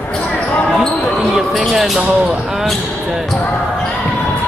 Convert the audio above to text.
You and your finger in the hole. I'm dead.